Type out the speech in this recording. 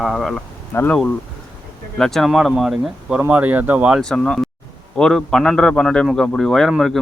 நல்ல லட்சணமான மாடுங்க. புறமாடு ஏற்ற வால் சன்னம் ஒரு 12.5 12.75 அப்படி உயரம் இருக்குது.